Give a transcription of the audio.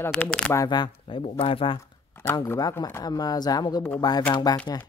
Là cái bộ bài vàng, đấy, bộ bài vàng đang gửi bác mã giá một cái bộ bài vàng bạc này.